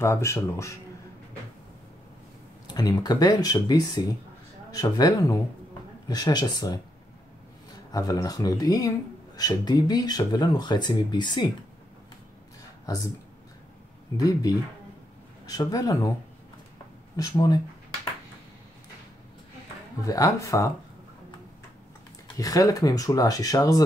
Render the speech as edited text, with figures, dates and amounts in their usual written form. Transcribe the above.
ב-3. אני מקבל ש-BC שווה לנו ל-16. אבל אנחנו יודעים ש-DB שווה לנו חצי מ-BC. אז DB שווה לנו ל-8. ואלפא היא חלק ממשולש ישר.